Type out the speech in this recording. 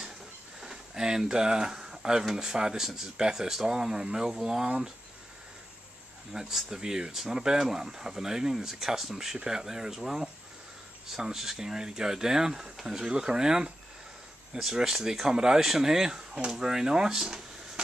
And over in the far distance is Bathurst Island. We're on Melville Island. And that's the view. It's not a bad one of an evening. There's a custom ship out there as well. Sun's just getting ready to go down. As we look around, that's the rest of the accommodation here. All very nice.